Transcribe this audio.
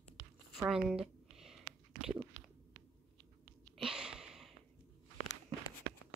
Friend 2.